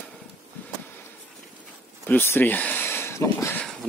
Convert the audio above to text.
Плюс 3. Ну, в